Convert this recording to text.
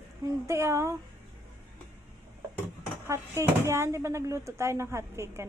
Hindi ah. Hot cake yan. Di ba nagluto tayo ng hot cake kanina?